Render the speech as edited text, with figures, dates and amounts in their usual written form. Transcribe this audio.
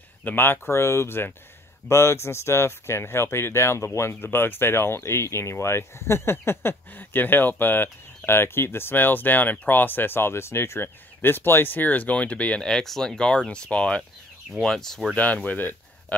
The microbes and bugs and stuff can help eat it down. The bugs they don't eat anyway can help keep the smells down and process all this nutrient. This place here is going to be an excellent garden spot once we're done with it.